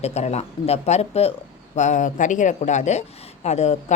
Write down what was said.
போட்டுக்கிறலாம். இந்த பருப்பு கருகிடக்கூடாது. அது.